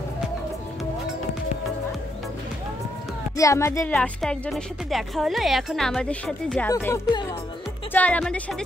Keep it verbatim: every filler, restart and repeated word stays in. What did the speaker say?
যে আমাদের রাস্তা একজনের সাথে দেখা হলো, এখন আমাদের সাথে যাবে। চল আমাদের সাথে।